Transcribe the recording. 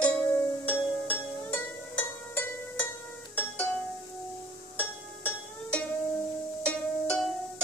(no speech)